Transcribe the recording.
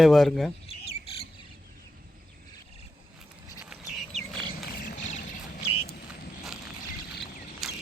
பாருங்க.